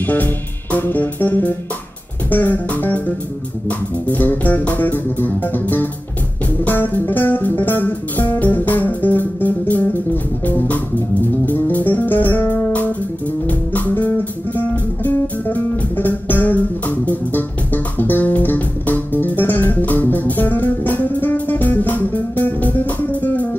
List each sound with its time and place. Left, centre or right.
0.0 s music: left